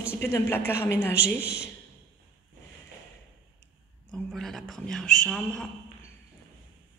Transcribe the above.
Équipée d'un placard aménagé. Donc voilà la première chambre.